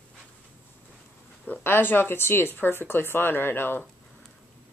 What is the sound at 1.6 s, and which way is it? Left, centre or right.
Speech, left.